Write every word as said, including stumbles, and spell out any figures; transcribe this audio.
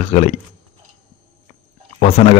கலை. வசன.